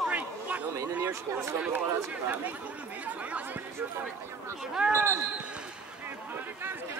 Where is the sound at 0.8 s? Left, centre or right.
Right.